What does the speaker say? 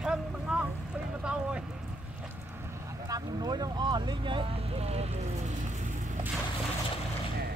ខឹងទាំងអស់ពីម៉ូតូហើយតាមជំនួយនោះអស់លីងហើយ។